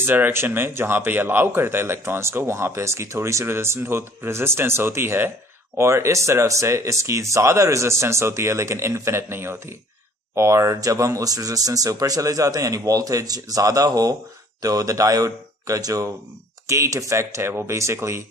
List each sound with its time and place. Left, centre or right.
0.0 s speech: right